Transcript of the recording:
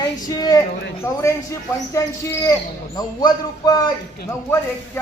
80, 84, 85, 90 रुपये, 90, 91.